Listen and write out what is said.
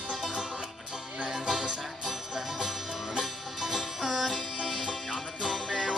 Yonder come man with a sack on his back. Honey, honey. Yonder come man.